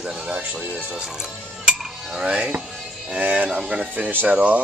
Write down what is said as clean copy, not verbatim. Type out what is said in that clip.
Than it actually is, doesn't it? All right, and I'm going to finish that off.